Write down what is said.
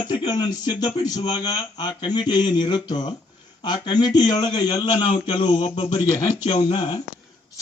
ಪತ್ರಿಕೆಗಳನ್ನು ಸಿದ್ಧಪಡಿಸುವಾಗ ಆ ಕಮಿಟಿ ಏನಿರುತ್ತೋ ಆ ಕಮಿಟಿಯೊಳಗೆ ಎಲ್ಲ ನಾವು ಕೆಲವು ಒಬ್ಬೊಬ್ಬರಿಗೆ ಹಂಚಿ ಅವನ್ನ.